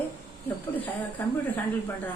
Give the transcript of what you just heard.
எப்படி computer handle பண்ணுறாங்க.